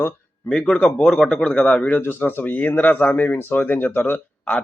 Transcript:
మీకు కూడా బోర్ కొట్టకూడదు కదా వీడియో చూసిన. ఏందిరా స్వామి వీని సోది అని చెప్తారు. ఆ.